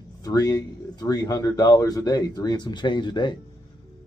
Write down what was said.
$300 a day, three and some change a day.